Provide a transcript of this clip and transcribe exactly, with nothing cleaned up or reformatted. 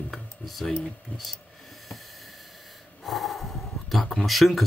Заебись. Так, машинка.